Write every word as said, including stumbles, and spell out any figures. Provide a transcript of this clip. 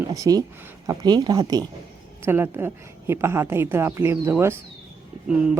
अशी आपली राहते. चला तर हे पहा, आता इथं आपले जवस.